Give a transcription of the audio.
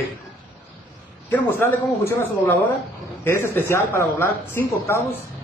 Quiero mostrarle cómo funciona su dobladora, que es especial para doblar 5 octavos.